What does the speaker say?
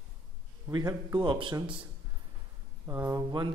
We have two options. One